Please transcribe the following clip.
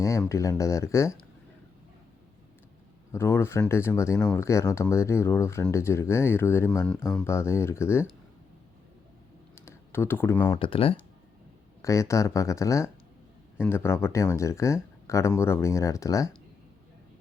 Empty லேண்டாக தான் இருக்குது. Road ஃப்ரண்டேஜும் பார்த்திங்கன்னா உங்களுக்கு 250 அடி ரோடு ஃப்ரண்டேஜ் இருக்குது. 20 அடி மண் பாதையும் இருக்குது. தூத்துக்குடி மாவட்டத்தில் கயத்தாறு பக்கத்தில் இந்த ப்ராப்பர்ட்டி அமைஞ்சிருக்கு, கடம்பூர் அப்படிங்கிற இடத்துல.